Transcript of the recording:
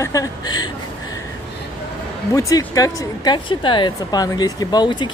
Бутик, как читается по-английски? Бутик.